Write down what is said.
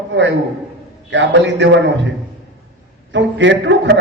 આવ્યું કે આ બલિ દેવાનો છે, તો કેટલું ખરાબ.